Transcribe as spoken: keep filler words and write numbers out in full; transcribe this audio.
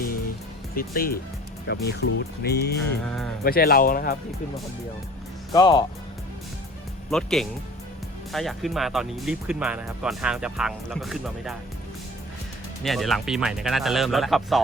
มี City กับมี Cruze นี่ ไม่ใช่เรานะครับที่ขึ้นมาคนเดียว ก็รถเก๋งถ้าอยากขึ้นมาตอนนี้รีบขึ้นมานะครับ ก่อนทางจะพังแล้วก็ขึ้นมาไม่ได้ เนี่ยเดี๋ยวหลังปีใหม่เนี่ยก็น่าจะเริ่มแล้วแหละ รถขับส